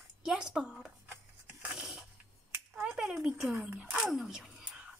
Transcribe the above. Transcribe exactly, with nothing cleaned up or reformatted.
Yes, Bob. I better be going now. Oh, no, you're not.